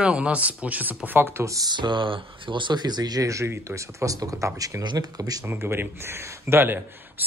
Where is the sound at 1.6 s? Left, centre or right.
Right.